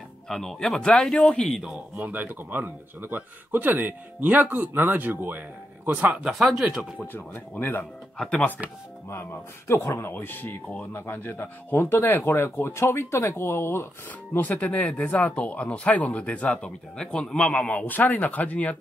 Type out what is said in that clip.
やっぱ材料費の問題とかもあるんですよね。こっちはね、275円。これ30円ちょっとこっちの方がね、お値段が張ってますけど。まあまあ。でもこれもね、美味しい。こんな感じで。ほんとね、これ、こう、ちょびっとね、こう、乗せてね、デザート、最後のデザートみたいなね。まあまあまあ、おしゃれな感じにやっ